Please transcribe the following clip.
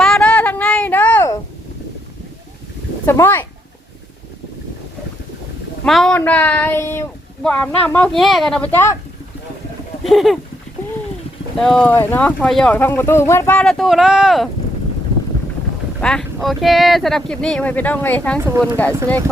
ป้าเด้อทางในเด้อ สมอย เมาอะไร บ่อาบน้ำเมาขี้แห่กันนะปะจ๊ก โดยเนาะพอหยอกทางประตูเมื่อป้าเด้อตู้เลย ไปโอเคสำหรับคลิปนี้ไว้ไปต้องเลยทั้งสบุนกับสเด็